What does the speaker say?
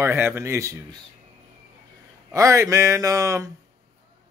Having issues. All right, man.